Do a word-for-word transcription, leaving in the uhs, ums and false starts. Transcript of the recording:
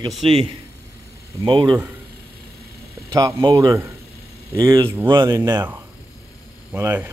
You can see the motor, the top motor is running now. When I